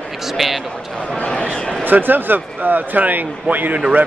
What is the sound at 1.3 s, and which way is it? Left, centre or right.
Speech, left.